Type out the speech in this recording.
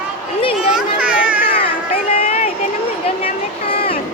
น้ำหนึ่งเดินนำเลยค่ะ ไปเลยเป็นน้ำหนึ่งเดินนำเลยค่ะ